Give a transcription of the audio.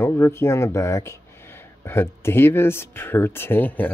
No rookie on the back. Davis Bertans.